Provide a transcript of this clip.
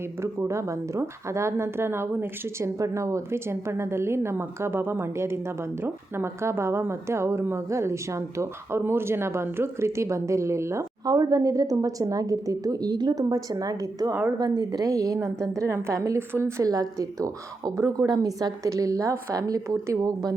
ಇಬ್ಬರು ಕೂಡ ಬಂದರು. ಅದಾದ ನಂತರ ನಾವು ನೆಕ್ಸ್ಟ್ ಚನ್ನಪಟ್ಟಣ ಹೋದ್ವಿ. ಚನ್ನಪಟ್ಟಣದಲ್ಲಿ ನಮ್ಮ ಅಕ್ಕ ಬಾವ ಮಂಡ್ಯದಿಂದ ಬಂದರು. ನಮ್ಮ ಅಕ್ಕ ಬಾವ ಮತ್ತು ಅವ್ರ ಮಗ ಲಿಶಾಂತು, ಅವ್ರು 3 ಜನ ಬಂದರು. ಕೃತಿ ಬಂದಿರಲಿಲ್ಲ. ಅವಳು ಬಂದಿದ್ದರೆ ತುಂಬ ಚೆನ್ನಾಗಿರ್ತಿತ್ತು. ಈಗಲೂ ತುಂಬ ಚೆನ್ನಾಗಿತ್ತು. ಅವಳು ಬಂದಿದ್ದರೆ ಏನಂತಂದರೆ ನಮ್ಮ family full fill ಆಗ್ತಿತ್ತು, ಒಬ್ಬರು ಕೂಡ ಮಿಸ್ ಆಗ್ತಿರ್ಲಿಲ್ಲ. ಫ್ಯಾಮಿಲಿ ಪೂರ್ತಿ ಹೋಗಿ ಬಂದು.